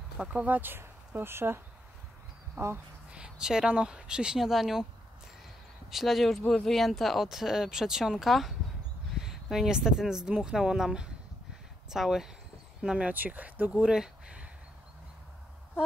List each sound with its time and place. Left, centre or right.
0.2 s speech: right
3.1 s speech: centre
5.9 s speech: centre
13.1 s speech: right
13.7 s a sound: centre